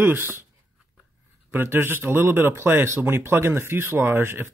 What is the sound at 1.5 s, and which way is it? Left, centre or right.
Speech, right.